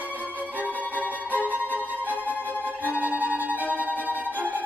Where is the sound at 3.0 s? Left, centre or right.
Right.